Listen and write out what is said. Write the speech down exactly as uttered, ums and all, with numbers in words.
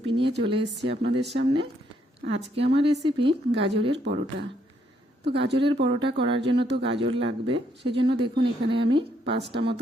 নিয়ে চলে এসেছি আপনাদের সামনে। আজকে আমার রেসিপি গাজরের পরোটা। তো গাজরের পরোটা করার জন্য তো গাজর লাগবে, সেজন্য দেখুন এখানে আমি পাঁচটা মতো।